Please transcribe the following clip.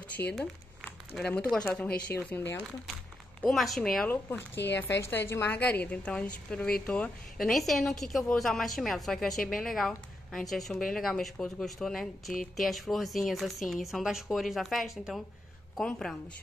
Ela é muito gostosa, tem um recheiozinho dentro. O marshmallow, porque a festa é de margarida, então a gente aproveitou. Eu nem sei no que eu vou usar o marshmallow, só que eu achei bem legal. A gente achou bem legal, meu esposo gostou, né, de ter as florzinhas assim, e são das cores da festa, então compramos.